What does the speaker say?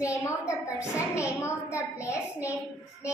Name of the person, name of the place, name.